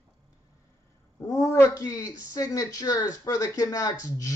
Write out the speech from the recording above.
Rookie signatures for the Canucks,